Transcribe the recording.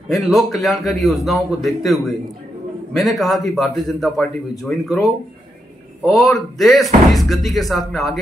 इन लोक कल्याणकारी योजनाओं को देखते हुए मैंने कहा कि भारतीय जनता पार्टी में ज्वाइन करो और देश जिस गति के साथ में आगे।